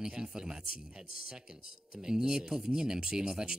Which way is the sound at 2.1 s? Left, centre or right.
Right.